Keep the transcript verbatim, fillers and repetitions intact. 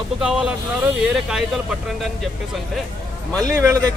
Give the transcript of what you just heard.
డబ్బు కావాలంటున్నారు, వేరే కాగితాలు పట్టండి అని చెప్పేసి అంటే మళ్ళీ వీళ్ళ దగ్గర.